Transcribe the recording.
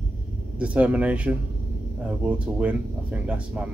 Determination, will to win. I think that's my